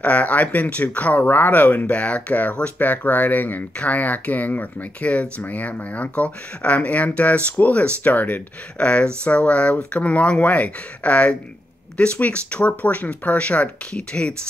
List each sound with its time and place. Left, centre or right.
0.0 s speech: left